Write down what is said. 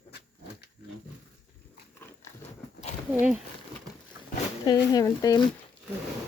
เท เทให้มันเต็ม